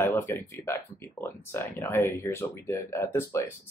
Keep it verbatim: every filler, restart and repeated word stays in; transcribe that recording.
I love getting feedback from people and saying, you know, hey, here's what we did at this place.